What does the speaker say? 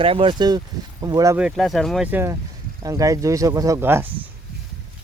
Subscriber છે. બોળાભાઈ એટલા શરમાય છે. અને ગાઈસ, જોઈ શકો છો ઘાસ.